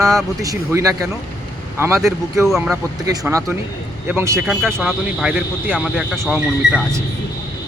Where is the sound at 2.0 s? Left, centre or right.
Centre.